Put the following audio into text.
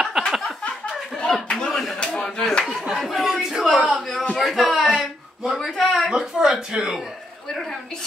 I put blue into this one too. It's only 12. One more time. One more time. Look for a 2. We don't have any.